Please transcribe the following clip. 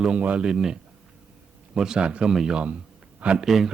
ลงวารินเนี่ย โมซาร์ทก็ไม่ยอม หัดเอง